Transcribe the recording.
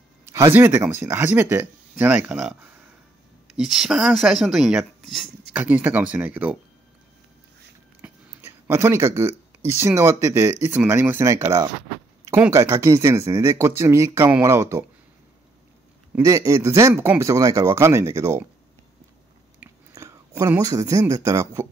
初めてかもしれない。初めてじゃないかな。一番最初の時に課金したかもしれないけど。まあ、とにかく一瞬で終わってて、いつも何もしてないから、今回課金してるんですね。で、こっちの右側ももらおうと。で、全部コンプしたことないからわかんないんだけど、これもしかして全部やったら、